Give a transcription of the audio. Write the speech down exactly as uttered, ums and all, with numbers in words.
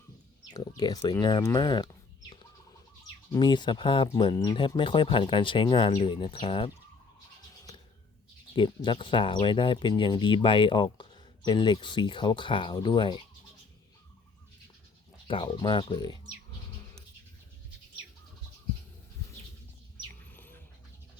เก่าแก่สวยงามมาก มีสภาพเหมือนแทบไม่ค่อยผ่านการใช้งานเลยนะครับ เก็บรักษาไว้ได้เป็นอย่างดีใบออกเป็นเหล็กสีขาวๆด้วย เก่ามากเลย